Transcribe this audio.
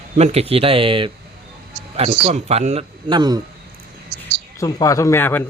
มันก็สิได้อันความฝันนำซุมพ่อซุมแม่เพิ่น